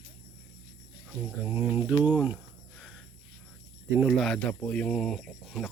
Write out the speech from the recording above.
Hanggang yun doon. Tinulada po yung.